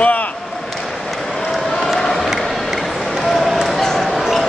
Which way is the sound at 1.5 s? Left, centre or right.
Centre.